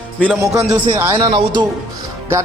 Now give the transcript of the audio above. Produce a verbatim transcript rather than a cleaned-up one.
వీళ్ళ ముఖం చూసి ఆయన నవ్వుతూ.